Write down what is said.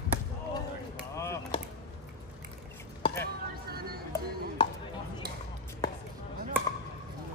Okay.